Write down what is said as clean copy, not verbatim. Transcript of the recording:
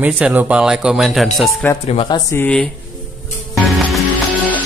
Jangan lupa like, komen, dan subscribe. Terima kasih.